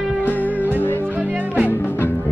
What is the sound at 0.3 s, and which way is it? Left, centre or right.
Music, left.